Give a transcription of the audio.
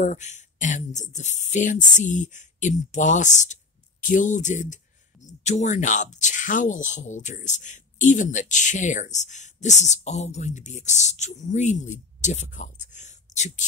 And the fancy embossed gilded doorknob, towel holders, even the chairs. This is all going to be extremely difficult to